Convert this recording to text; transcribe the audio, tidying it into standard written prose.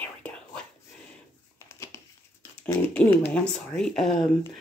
There we go. And anyway, I'm sorry.